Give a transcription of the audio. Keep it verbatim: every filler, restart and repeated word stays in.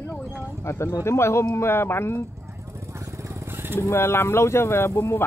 Lùi thôi. À, tấn lùi. Thế mọi hôm bán mình làm lâu chưa về mua vải?